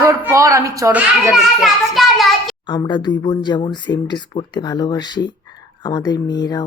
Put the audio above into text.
পর আমি চড়ক পূজা দেখতে যাচ্ছি। আমরা দুই বোন যেমন সেম ড্রেস পরতে ভালোবাসি, আমাদের মেয়েরাও।